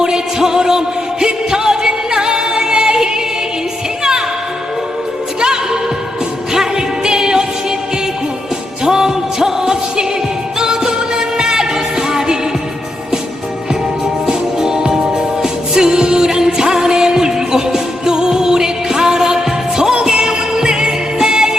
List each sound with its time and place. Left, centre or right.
0.0 s music: right
5.4 s music: right
8.8 s music: centre
14.3 s music: right